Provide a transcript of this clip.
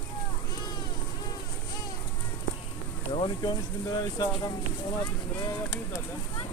12-13 bin liraysa adam 16 bin liraya yapıyor zaten.